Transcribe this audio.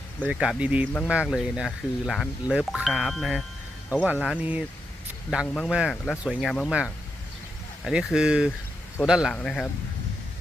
บรรยากาศดีๆ มาก ๆ เลยนะ คือร้านเลิฟคราฟนะเพราะว่าร้านนี้ ดังมากๆ และสวยงามมากๆ อันนี้คือโซนด้านหลังนะครับ